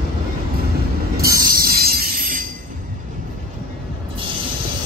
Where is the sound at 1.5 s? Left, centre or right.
Right.